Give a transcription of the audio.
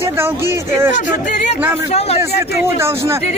Все долги, что нам ДСЖКУ должна.